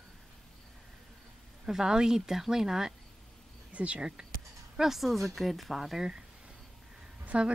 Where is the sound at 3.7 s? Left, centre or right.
Right.